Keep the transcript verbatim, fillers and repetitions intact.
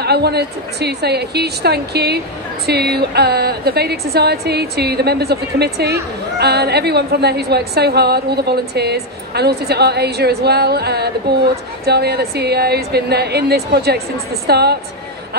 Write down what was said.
I wanted to say a huge thank you to uh, the Vedic Society, to the members of the committee, and everyone from there who's worked so hard, all the volunteers, and also to Art Asia as well, uh, the board, Dahlia, the C E O, who's been uh, in this project since the start.